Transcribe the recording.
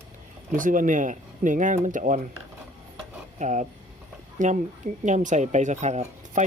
รู้สึกว่าเนื้องานมันจะอ่อน ยามใช้ไปสักพักครับไฟ